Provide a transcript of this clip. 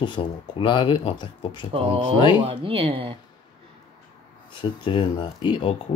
Tu są okulary, o tak po przekątnej. O, ładnie. Cytryna i okulary.